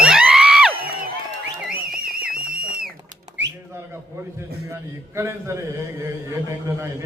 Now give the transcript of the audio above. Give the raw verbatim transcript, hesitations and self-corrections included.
అన్ని విధాలుగా police station కానీ ఎక్కడైనా సరే, ఏ- ఏ- ఏ టైంలో ఎన్ని.